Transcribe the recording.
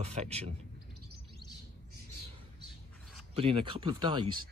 Perfection. But in a couple of days,